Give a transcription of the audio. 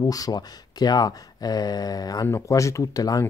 Bussola che hanno quasi tutte.